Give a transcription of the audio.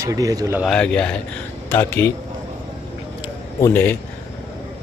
सीढ़ी है जो लगाया गया है ताकि उन्हें।